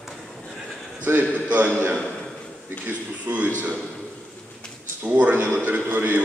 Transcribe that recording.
Це і питання, які стосуються створення на території